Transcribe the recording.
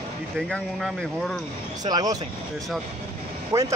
Y tengan una mejor... Se la gocen. Exacto. Cuenta.